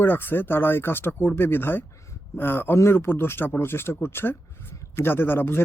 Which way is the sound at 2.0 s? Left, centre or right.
Left.